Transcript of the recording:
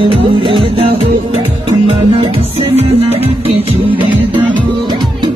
उड़े दहो, मनवा से मनवा के जुड़े दहो।